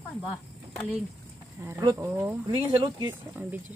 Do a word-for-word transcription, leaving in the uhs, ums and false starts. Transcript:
Ba? Aling. Ara oh. Lingin sa lut. Ang video.